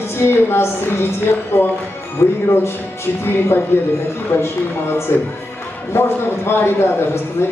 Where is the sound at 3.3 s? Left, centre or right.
Left.